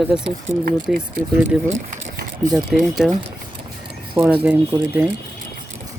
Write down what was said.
গাছের ফুলগুলোতে স্প্রে করে দেব, যাতে এটা পরাগায়ন করে দেয়।